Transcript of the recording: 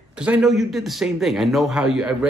Because I know you did the same thing. I know how you, I read.